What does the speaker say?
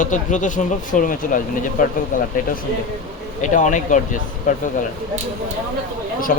যত দ্রুত সম্ভব শোরুমে চলে আসবেন। এই যে পার্পল কালারটা, এটাও সুন্দর, এটা অনেক gorgeous purple colour.